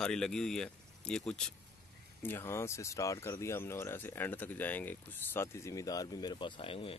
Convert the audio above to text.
सारी लगी हुई है। ये कुछ यहाँ से स्टार्ट कर दिया हमने और ऐसे एंड तक जाएंगे। कुछ साथी ज़मींदार भी मेरे पास आए हुए हैं।